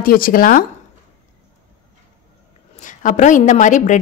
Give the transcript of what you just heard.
வச்சுக்கலாம். அப்புறம் இந்த மாதிரி பிரெட்.